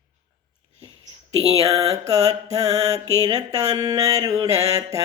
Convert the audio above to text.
ત્યાં કથા કીર્તન રૂડા.